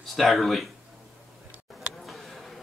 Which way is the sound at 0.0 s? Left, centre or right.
Centre.